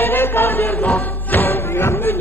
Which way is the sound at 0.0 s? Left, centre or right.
Left.